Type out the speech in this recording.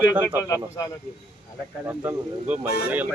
వస్తాను, తప్పకుండా వస్తాను. ఇంకో.